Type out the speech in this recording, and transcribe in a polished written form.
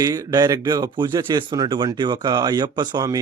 Direct గా పూజ చేస్తున్నటువంటి ఒక అయ్యప్ప స్వామి.